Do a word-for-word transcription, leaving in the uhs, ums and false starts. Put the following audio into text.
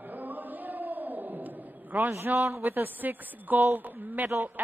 Grosjean with a sixth gold medal.